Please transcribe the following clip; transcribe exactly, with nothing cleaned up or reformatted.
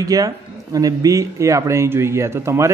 ગયા અને બી એ આપણે અહીં જોઈ ગયા. તો તમારે.